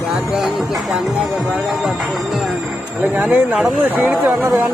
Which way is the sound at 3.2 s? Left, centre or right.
Centre.